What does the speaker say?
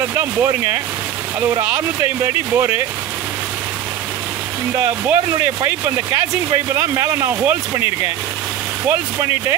தான் போருங்க. அது ஒரு 650 அடி போரு. இந்த போரினுடைய பைப், அந்த கேசிங் பைப்பு தான் மேலே நான் ஹோல்ஸ் பண்ணியிருக்கேன். ஹோல்ஸ் பண்ணிவிட்டு.